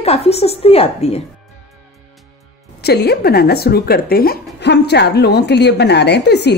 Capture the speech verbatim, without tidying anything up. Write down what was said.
काफी सस्ती आती है। चलिए बनाना शुरू करते हैं। हम चार लोगों के लिए बना रहे हैं तो इसीलिए।